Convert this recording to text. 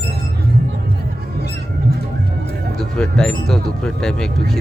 দুপুরের টাইম তো, দুপুরের টাইমে একটু।